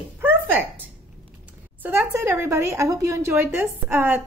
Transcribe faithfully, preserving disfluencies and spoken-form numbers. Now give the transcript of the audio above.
Perfect. So that's it, everybody. I hope you enjoyed this. Uh,